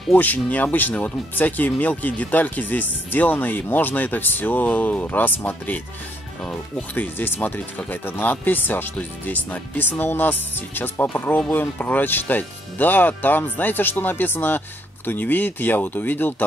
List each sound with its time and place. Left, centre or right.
0.1 s speech: left